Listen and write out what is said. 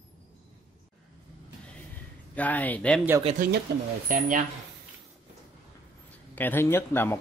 Rồi, đem vô cây thứ nhất cho mọi người xem nha. Cây thứ nhất là một.